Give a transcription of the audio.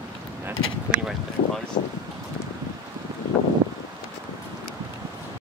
That's pretty clean right there, honestly.